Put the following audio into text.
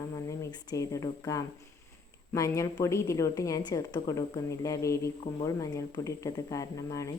ഒന്ന് മിക്സ് ചെയ്തെടുക്കാം. മഞ്ഞൾപ്പൊടി ഇതിലോട്ട് ഞാൻ ചേർത്ത് കൊടുക്കുന്നില്ല. വേവിക്കുമ്പോൾ മഞ്ഞൾപ്പൊടി ഇട്ടത് കാരണമാണ്.